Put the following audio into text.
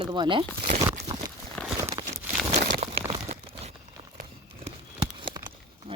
ഇതുപോലെ.